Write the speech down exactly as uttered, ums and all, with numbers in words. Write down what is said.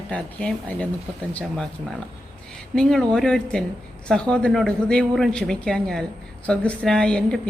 അധ്യായം അതിന്റെ മുപ്പത്തഞ്ചാം വാക്യമാണ്. നിങ്ങൾ ഓരോരുത്തൻ സഹോദരനോട് ഹൃദയപൂർവ്വം ക്ഷമിക്കാഞ്ഞാൽ സ്വർഗസ്ഥനായ എന്റെ.